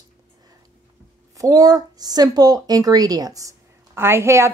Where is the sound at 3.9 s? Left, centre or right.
Right.